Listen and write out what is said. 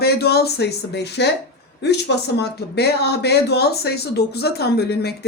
doğal sayısı 5'e, 3 basamaklı BAB doğal sayısı 9'a tam bölünmektedir.